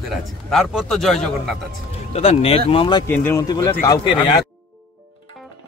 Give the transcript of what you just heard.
আছে, তারপর তো জয় জগন্নাথ আছে। দাদা, নেট মামলায় কেন্দ্রীয় মন্ত্রী বলে কাউকে রেয়াত।